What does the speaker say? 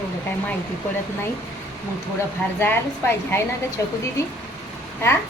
एवढं काय माहिती पडत नाही, मग थोडंफार जायलाच पाहिजे आहे ना ग छकू दीदी? हा.